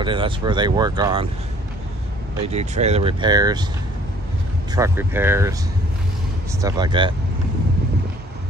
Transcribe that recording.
That's where they work on. They do trailer repairs, truck repairs, stuff like that.